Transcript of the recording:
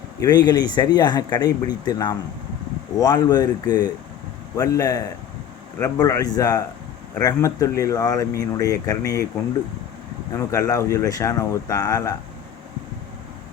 இவைகளை சரியாக கடைபிடித்து நாம் வாழ்வதற்கு வல்ல ரப்புல் இஸ்ஸா ரஹ்மத்துல்லில் ஆலமீனுடைய கருணையை கொண்டு நமக்கு அல்லாஹு ஜல்ல ஷானஹு தஆலா.